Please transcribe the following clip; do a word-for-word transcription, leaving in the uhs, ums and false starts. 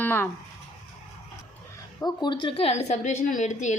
இப்போ கொடுத்துருக்க ரெண்டு சப்டிவிஷன் நம்ம எடுத்து.